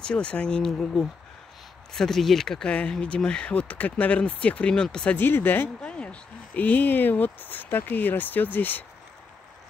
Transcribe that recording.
А они не гугу. Смотри, ель какая, видимо, вот как, наверное, с тех времен посадили, да? Ну, конечно. И вот так и растет здесь.